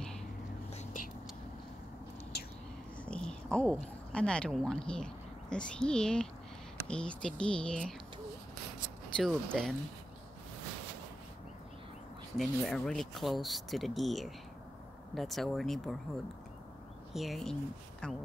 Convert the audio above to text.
See? Oh, another one here. This here is the deer. Two of them. Then we are really close to the deer. That's our neighborhood here in our